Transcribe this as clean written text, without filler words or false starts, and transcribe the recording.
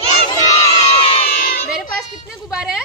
मेरे पास कितने गुब्बारे हैं?